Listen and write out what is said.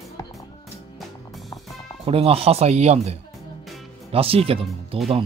これがハサイヤンだよ。らしいけども、どうだん。